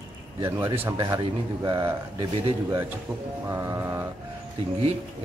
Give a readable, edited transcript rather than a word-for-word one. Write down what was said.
Januari sampai hari ini juga DBD juga cukup tinggi.